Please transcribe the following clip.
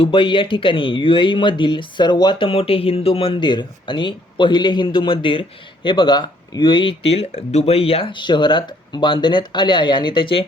Dubai या ठिकाणी UAEमधील सर्वात मोठे हिंदू मंदिर आणि पहिले हिंदू मंदिर हे बघा UAEतील दुबई या शहरात बांधण्यात आले आहे आणि त्याचे.